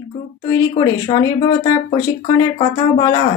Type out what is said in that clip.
Group তৈরি করে স্বনির্ভরতার প্রশিক্ষণের কথাও বলা হয়।